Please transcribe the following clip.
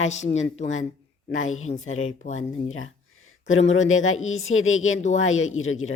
40년 동안 나의 행사를 보았느니라. 그러므로 내가 이 세대에게 노하여 이르기를.